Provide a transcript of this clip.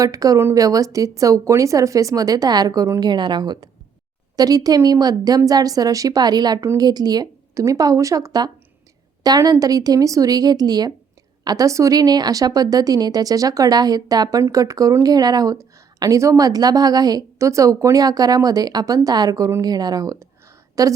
Cut करून व्यवस्थित चौकोनी सरफेसमध्ये तयार करून घेणार आहोत. तर इथे मी मध्यम जाडसर अशी पारी लाटून घेतली आहे, तुम्ही पाहू शकता. त्यानंतर इथे मी सुरी घेतली आहे. आता सुरीने अशा पद्धतीने त्याच्या ज्या कडा आहेत त्या आपण कट करून घेणार आहोत आणि जो मधला भाग आहे तो चौकोनी आकारामध्ये आपण तयार करून घेणार आहोत. तर.